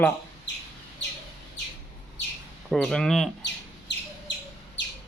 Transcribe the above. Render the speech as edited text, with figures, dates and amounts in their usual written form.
കുറിഞ്ഞി.